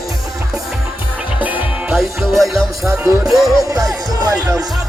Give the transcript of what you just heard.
তাই তো আইলাম সাগরে, তাই তো আইলাম।